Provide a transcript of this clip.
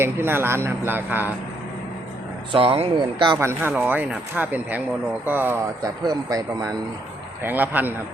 งที่หน้าร้านนะครับราคา 29,500นะครับ ถ้าเป็นแผงโมโนก็จะเพิ่มไปประมาณแผงละพันครับ